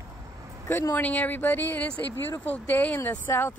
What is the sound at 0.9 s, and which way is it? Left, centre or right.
Speech, left.